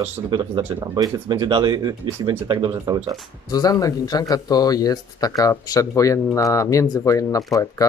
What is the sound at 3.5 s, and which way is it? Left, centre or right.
Speech, centre.